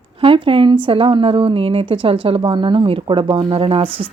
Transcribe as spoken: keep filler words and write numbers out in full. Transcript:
Hi friends, ఎలా ఉన్నారు? నేనైతే చాలా చాలా బాగున్నాను. మీరు కూడా బాగున్నారని ఆశిస్తున్నాను.